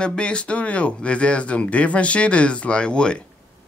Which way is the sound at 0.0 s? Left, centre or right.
Centre.